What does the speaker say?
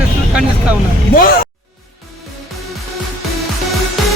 ఖండిస్తా ఉన్నాం.